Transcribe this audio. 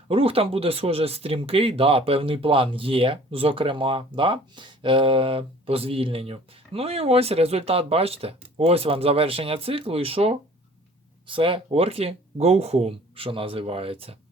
Рух там буде, схоже, стрімкий, да, певний план є, зокрема, да, по звільненню. Ну і ось результат, бачите? Ось вам завершення циклу, і що? Все, орки go home, що називається.